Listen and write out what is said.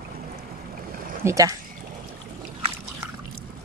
นี่จ้ะ